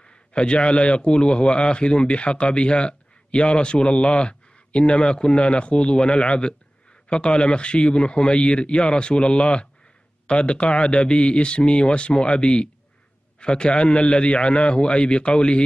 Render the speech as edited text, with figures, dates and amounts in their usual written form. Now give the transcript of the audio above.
فجعل يقول وهو آخذ بحقبها: يا رسول الله، إنما كنا نخوض ونلعب. فقال مخشي بن حمير: يا رسول الله، قد قعد بي اسمي واسم أبي. فكأن الذي عناه أي بقوله.